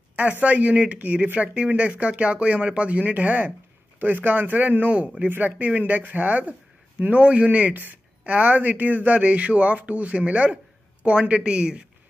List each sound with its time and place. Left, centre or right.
0.1 s a man's voice: right
7.2 s a man's voice: right